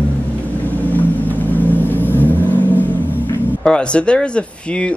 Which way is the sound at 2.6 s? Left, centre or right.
Right.